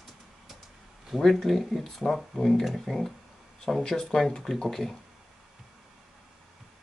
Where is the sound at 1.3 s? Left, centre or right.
Centre.